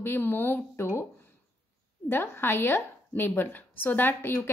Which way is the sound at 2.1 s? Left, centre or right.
Left.